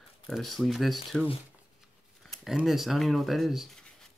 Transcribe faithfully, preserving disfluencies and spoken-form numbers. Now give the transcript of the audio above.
Gotta sleeve this too. And this, I don't even know what that is.